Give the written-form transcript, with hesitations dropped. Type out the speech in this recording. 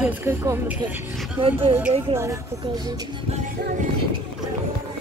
Детской комнаты. Вот на экранах показывают.